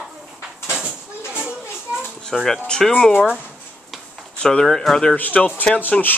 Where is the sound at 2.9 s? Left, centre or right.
Centre.